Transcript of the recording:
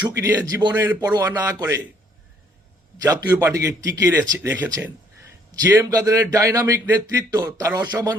ঝুঁকি নিয়ে জীবনের পরোয়া না করে জাতীয় পার্টিকে টিকিয়ে রেখেছেন। জিএম কাদেরের ডাইনামিক নেতৃত্ব, তার অসামান্য।